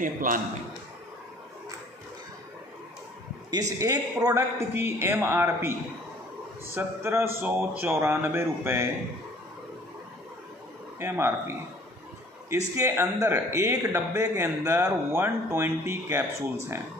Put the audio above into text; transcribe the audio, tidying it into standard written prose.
Plan में। इस एक प्रोडक्ट की MRP 1794 रुपये MRP। इसके अंदर एक डब्बे के अंदर 120 कैप्सूल्स हैं।